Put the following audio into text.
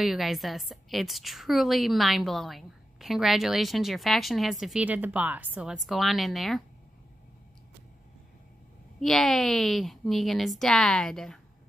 You guys this. It's truly mind-blowing. Congratulations, your faction has defeated the boss. So let's go on in there. Yay, Neegan is dead.